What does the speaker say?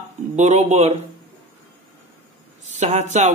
बरोबर 6चा.